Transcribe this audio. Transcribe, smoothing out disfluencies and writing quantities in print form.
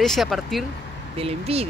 A partir de la envidia.